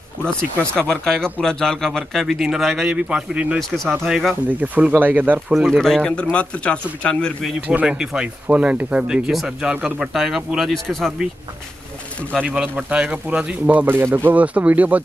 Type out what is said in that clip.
पूरा सीक्वेंस का वर्क आएगा, पूरा जाल का वर्क है, विद इनर आएगा, ये भी 5 मीटर इनर इसके साथ आएगा। देखिए फुल कढ़ाई के अंदर, फुल कढ़ाई के अंदर मात्र 495 रुपये जी, 495। 495। देखिए सर जाल का दुपट्टा आएगा पूरा जी, इसके साथ भी फुलकारी वाला दुपट्टा आएगा पूरा जी। बहुत बढ़िया। बिल्कुल दोस्तों वीडियो बहुत।